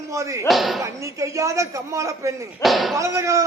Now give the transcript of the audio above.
போது கண்ணி கையாத கம்மால பெண்ணு வலது.